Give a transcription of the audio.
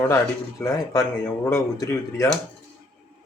அடி பிடிக்கல. பாருங்கள் எவ்வளோ உதிரி உதிரியாக.